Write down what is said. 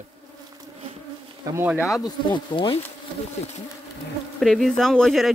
Tá molhado os pontões. Esse aqui. Previsão hoje era